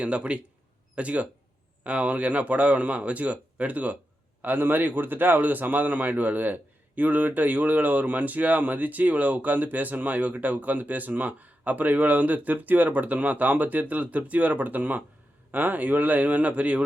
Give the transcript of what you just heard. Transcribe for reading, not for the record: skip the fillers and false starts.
இந்த அப்படி வச்சுக்கோ, உனக்கு என்ன புடவை வேணுமா வச்சுக்கோ, எடுத்துக்கோ, அந்த மாதிரி கொடுத்துட்டா அவளுக்கு சமாதானம் ஆகிடுவாளுக. இவளுகிட்ட இவளுகளை ஒரு மனுஷியாக மதித்து இவளை உட்காந்து பேசணுமா, இவகிட்ட உட்காந்து பேசணுமா, அப்புறம் இவளை வந்து திருப்தி வேறப்படுத்தணுமா, தாம்பத்தியத்தில் திருப்தி வேறப்படுத்தணுமா, இவளெல்லாம் இவன் என்ன பெரிய.